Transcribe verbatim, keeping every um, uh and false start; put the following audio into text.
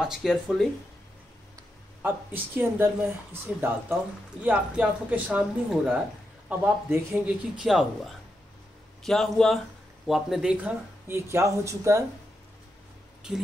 Watch carefully. अब इसके अंदर मैं इसे डालता हूँ, ये आपकी आंखों के सामने हो रहा है। अब आप देखेंगे कि क्या हुआ, क्या हुआ वो आपने देखा, ये क्या हो चुका है।